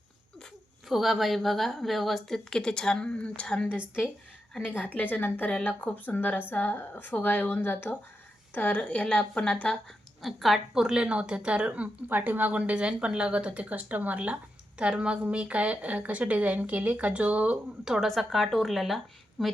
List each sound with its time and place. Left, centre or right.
0.9 s a woman's voice: centre
4.7 s a woman's voice: left
8.8 s speech: left
10.2 s a woman's voice: centre
10.8 s a woman's voice: centre
12.0 s a woman's voice: right
14.8 s a woman's voice: centre
18.0 s a woman's voice: centre